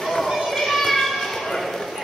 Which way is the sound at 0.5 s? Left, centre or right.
Centre.